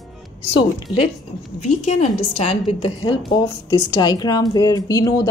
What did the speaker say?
So we can understand with the help of this diagram where we know